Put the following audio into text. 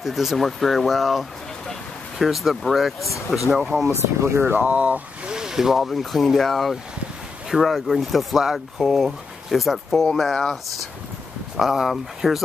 It doesn't work very well. Here's the bricks. There's no homeless people here at all. They've all been cleaned out. Here we are going to the flagpole. It's at full mast. Here's